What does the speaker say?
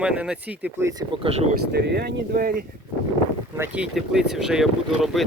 У мене на цій теплиці покажу ось дерев'яні двері. На тій теплиці вже я буду робити.